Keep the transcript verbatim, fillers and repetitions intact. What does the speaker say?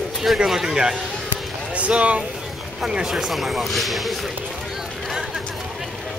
You're a good-looking guy. So, I'm gonna share some of my wealth with you.